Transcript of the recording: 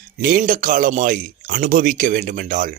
நீண்ட காலமாய் அனுபவிக்க வேண்டுமென்றால்.